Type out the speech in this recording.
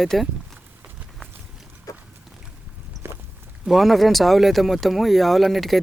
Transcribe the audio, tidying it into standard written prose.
అయితే బాగున్నా ఫ్రెండ్స్ ఆవులు అయితే మొత్తము. ఈ ఆవులన్నిటికైతే.